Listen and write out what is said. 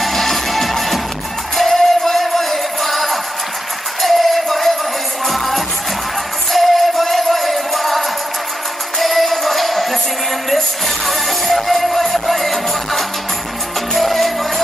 A blessing in disguise.